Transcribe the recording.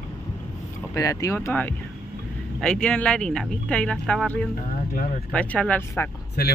Operativo todavía. Ahí tienen la harina, ¿viste? Ahí la está barriendo. Ah, claro. Para echarla al saco.